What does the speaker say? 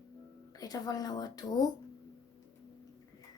Tutaj to walnęło tu.